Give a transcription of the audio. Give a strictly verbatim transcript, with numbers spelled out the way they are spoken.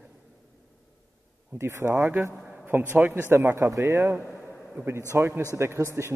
Und die Frage vom Zeugnis der Makkabäer über die Zeugnisse der christlichen